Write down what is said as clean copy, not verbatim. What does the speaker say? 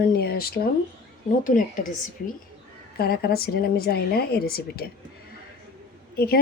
নিয়ে আসলাম নতুন একটা রেসিপি। কারা কারা ছিলেন আমি জানি না এই রেসিপিটা। এখানে।